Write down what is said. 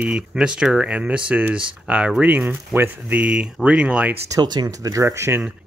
Mr. and Mrs. Reading with the reading lights tilting to the direction.